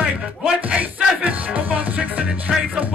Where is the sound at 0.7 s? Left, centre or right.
Right.